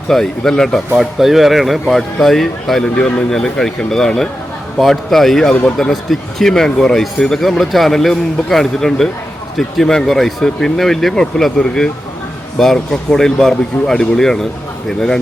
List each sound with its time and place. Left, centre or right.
0.1 s speech: centre
0.9 s a man's voice: centre
5.9 s a man's voice: centre